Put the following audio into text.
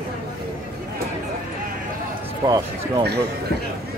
It's past, it's gone, look.